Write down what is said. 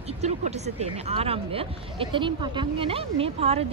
ඉතුරු කොටස තියෙන්නේ ආරම්භය. එතනින් පටන්ගෙන මේ පාර.